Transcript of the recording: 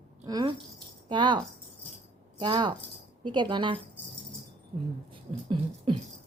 อืมเก้า เก้าพี่เก็บแล้วนะ